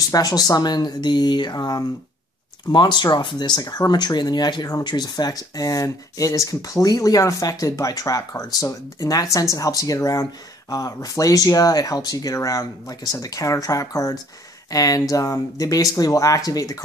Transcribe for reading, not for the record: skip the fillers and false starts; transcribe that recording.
Special summon the monster off of this, like a Hermitree, and then you activate Hermitree's effect, and it is completely unaffected by trap cards. So in that sense, it helps you get around Rafflesia, it helps you get around, like I said, the counter trap cards, and they basically will activate the